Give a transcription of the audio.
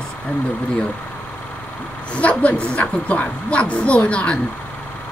End the video. 1 sacrifice, 149.